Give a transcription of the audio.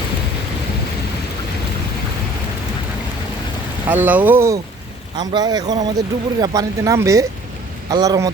আল্লাহ ও, আমরা এখন আমাদের ডুবুরিরা পানিতে নামবে আল্লাহর রহমত।